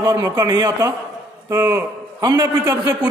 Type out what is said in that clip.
बार मौका नहीं आता। तो हमने अपनी तरफ से पूरी।